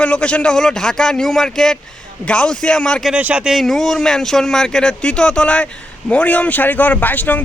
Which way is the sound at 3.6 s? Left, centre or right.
Centre.